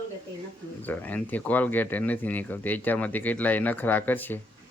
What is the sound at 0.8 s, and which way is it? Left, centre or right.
Speech, centre.